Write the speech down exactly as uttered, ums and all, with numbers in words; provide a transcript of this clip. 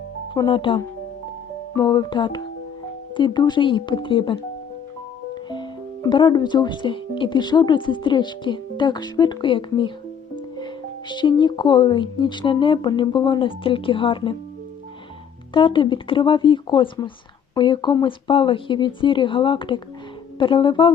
Вона там, мовив тато. Ти дуже їй потрібен. Брат взувся і пішов до сестрички так швидко, як міг. Ще ніколи нічне небо не було настільки гарним. Тато відкривав їй космос, у якому спалахи від зір і галактик переливали.